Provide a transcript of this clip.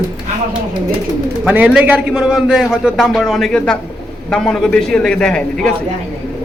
আমার সমস্যা বেচু। মানে এর লেগে আর কি মনে করেন যে হয়তো দাম বাড়ে, অনেকের দাম মনে করেন বেশি, এর লেগে দেখায়নি, ঠিক আছে? দেখাই নাই।